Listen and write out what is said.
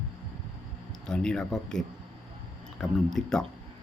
ตอนนี้เราก็เก็บ กับหนุ่ม TikTok.